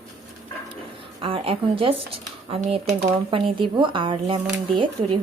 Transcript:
আর এখন জাস্ট আমি এতে গরম পানি দিব আর লেমন দিয়ে তৈরি।